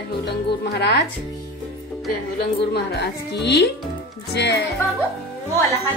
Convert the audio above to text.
हो लंगूर महाराज, जय हो लंगूर महाराज की जय। बाबू वो वाला।